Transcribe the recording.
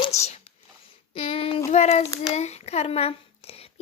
Dwa razy karma.